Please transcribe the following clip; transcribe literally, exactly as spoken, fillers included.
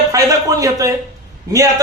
फायदा कोण घेतोय? मी आता.